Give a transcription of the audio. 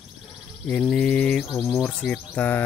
Ini umur sekitar